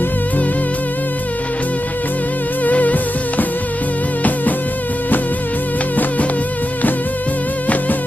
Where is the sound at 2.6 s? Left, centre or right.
Left.